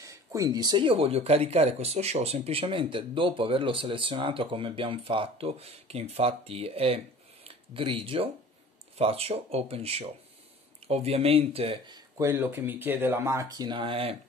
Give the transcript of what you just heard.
Quindi se io voglio caricare questo show, semplicemente dopo averlo selezionato come abbiamo fatto, che infatti è grigio, faccio Open Show. Ovviamente quello che mi chiede la macchina è